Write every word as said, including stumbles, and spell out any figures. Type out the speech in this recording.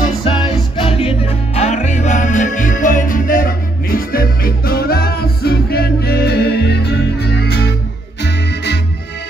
Es caliente, arriba México entero, Mixteca y toda su gente.